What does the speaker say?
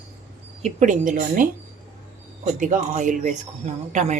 ఇప్పుడు ఇందులోనే కొద్దిగా ఆయిల్ వేసుకుంటున్నాను.